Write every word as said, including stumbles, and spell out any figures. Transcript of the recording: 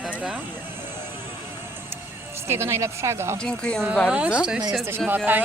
Dobra. Wszystkiego najlepszego. Dziękuję bardzo. My jesteśmy od Ani.